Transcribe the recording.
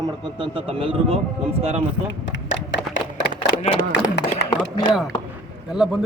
ಮಾಡ್ಕೊಂತ ತಮ್ಮೆಲ್ರಿಗೂ ನಮಸ್ಕಾರ ಮತ್ತು ಆತ್ಮೀಯ ಎಲ್ಲ ಬಂಧು.